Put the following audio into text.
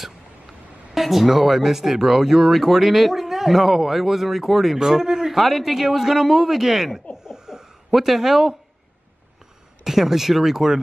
No, I missed it, bro. You were recording it? No, I wasn't recording, bro. I didn't think it was going to move again. What the hell? Damn, I should have recorded.